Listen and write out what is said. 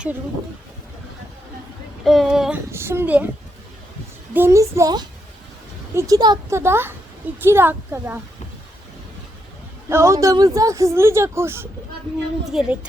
Şimdi Deniz'le 2 dakikada 2 dakikada odamıza hızlıca koşmamız gerek.